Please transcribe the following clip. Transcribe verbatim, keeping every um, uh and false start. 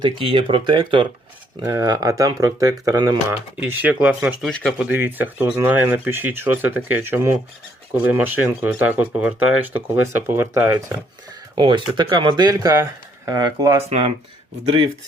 Такий є протектор, е, а там протектора нема. І ще класна штучка, подивіться, хто знає, напишіть, що це таке, чому, коли машинкою так от повертаєш, то колеса повертаються. Ось, отака моделька е, класна в дрифт.